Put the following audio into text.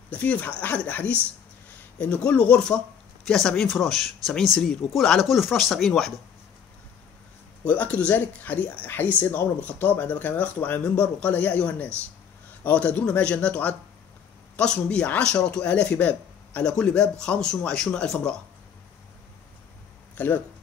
ده في أحد الأحاديث إن كل غرفة فيها 70 فراش، 70 سرير، على كل فراش 70 واحدة. ويؤكد ذلك حديث سيدنا عمر بن الخطاب عندما كان يخطب على المنبر وقال: يا أيها الناس، أو تدرون ما جنات عدن؟ قصر به 10,000 باب، على كل باب 25,000 امرأة. خلي بالكم.